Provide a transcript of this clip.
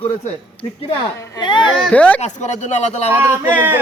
করেছে, ঠিক কি না? ঠিক। কাজ করার জন্য আল্লাহ তাআলা আমাদের কবুল।